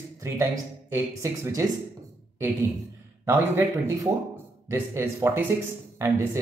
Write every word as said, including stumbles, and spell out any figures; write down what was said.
three times eight, six, which is eighteen. Now you get twenty-four, this is forty-six, and this is